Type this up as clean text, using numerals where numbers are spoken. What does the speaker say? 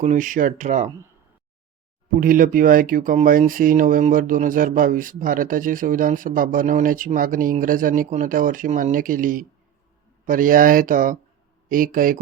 1918. पुढील PYQ combine C November 2022. भारताची संविधान सभा बनवण्याची मागणी इंग्रजांनी कोणत्या वर्षी मान्य केली? पर्याय आहेत 1.